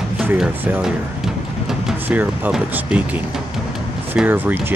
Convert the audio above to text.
Fear of failure, fear of public speaking, fear of rejection.